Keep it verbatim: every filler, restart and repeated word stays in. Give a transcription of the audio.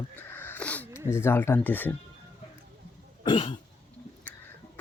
এই যে জাল টানতেছে।